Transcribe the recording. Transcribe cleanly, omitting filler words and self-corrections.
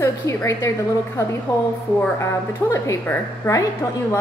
So cute right there, the little cubby hole for the toilet paper, right? Don't you love